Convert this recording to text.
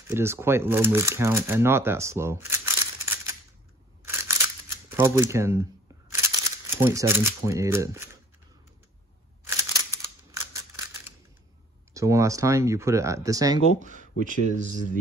It is quite low move count and not that slow. Probably can 0.7 to 0.8 it. So one last time, you put it at this angle, which is